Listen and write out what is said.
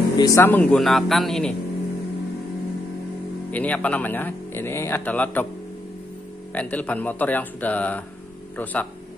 Bisa menggunakan ini. Ini apa namanya? Ini adalah dop pentil ban motor yang sudah rusak.